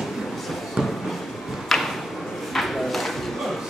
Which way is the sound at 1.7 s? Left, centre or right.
Centre.